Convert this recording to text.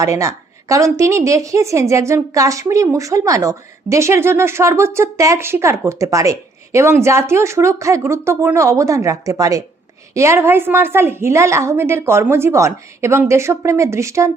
পারে না, কারণ তিনি দেখিয়েছেন যে একজন কাশ্মীরি মুসলমানও দেশের জন্য সর্বোচ্চ ত্যাগ স্বীকার করতে পারে এবং জাতীয় সুরক্ষায় গুরুত্বপূর্ণ অবদান রাখতে পারে। Air vice marshal Hilal আহমেদের কর্মজীবন এবং দেশপ্রেমের দৃষ্টান্ত।